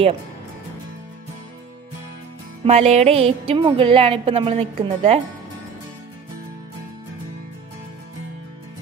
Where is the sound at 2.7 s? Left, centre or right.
Right.